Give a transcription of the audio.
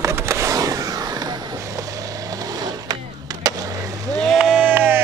Yeah!